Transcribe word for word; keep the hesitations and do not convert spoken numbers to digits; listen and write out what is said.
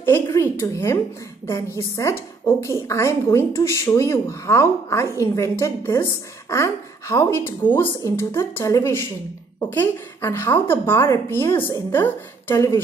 Agreed to him. Then he said, okay, I am going to show you how I invented this and how it goes into the television. Okay, and how the bar appears in the television.